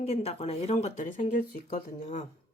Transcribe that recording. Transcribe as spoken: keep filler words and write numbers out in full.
생긴다거나 이런 것들이 생길 수 있거든요.